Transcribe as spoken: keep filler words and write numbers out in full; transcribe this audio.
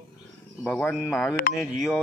भगवान महावीर ने जियो।